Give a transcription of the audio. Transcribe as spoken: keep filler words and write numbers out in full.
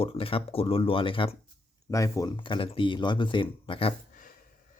ดเลยครับ กดรัวๆเลยครับ ได้ผลการันตี ร้อยเปอร์เซ็นต์นะครับ